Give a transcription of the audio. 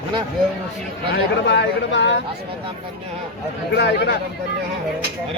इकडं बा, इकडं बा, इकडं इकडं.